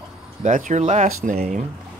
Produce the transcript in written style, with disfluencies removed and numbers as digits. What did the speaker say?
That's your last name.